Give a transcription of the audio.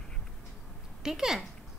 ठीक है।